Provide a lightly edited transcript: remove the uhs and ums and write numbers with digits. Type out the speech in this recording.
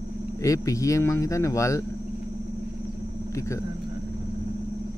ඒ පිහියෙන් මං හිතන්නේ වල් ටික.